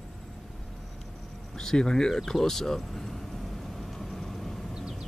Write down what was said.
See if I can get a close up.